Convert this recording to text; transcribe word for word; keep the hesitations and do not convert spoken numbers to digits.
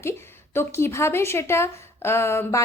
তো কিভাবে সেটা।